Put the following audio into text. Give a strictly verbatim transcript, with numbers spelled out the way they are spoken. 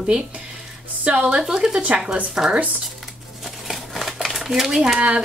So let's look at the checklist first. Here we have